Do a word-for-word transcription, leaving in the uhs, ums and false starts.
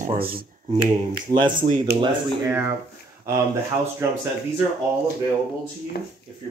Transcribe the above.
As far as names, Leslie, the Leslie, Leslie amp, um, the house drum set. These are all available to you if you're.